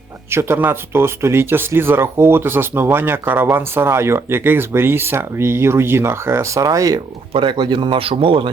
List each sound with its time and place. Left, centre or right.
0.3 s speech: right
7.3 s a man's voice: right